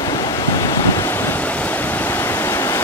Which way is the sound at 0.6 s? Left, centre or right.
Left.